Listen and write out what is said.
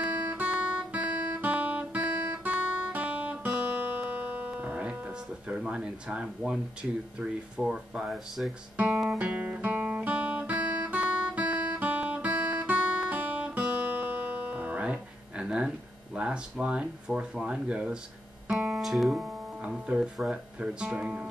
Alright, that's the third line in time. 1, 2, 3, 4, 5, 6. Alright, and then last line, fourth line goes 2 on the third fret, third string, I'm